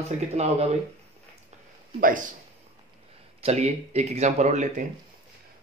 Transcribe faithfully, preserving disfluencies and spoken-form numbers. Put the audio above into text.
Answer कितना होगा भाई? बाईस। चलिए एक एग्जाम्पल और लेते हैं।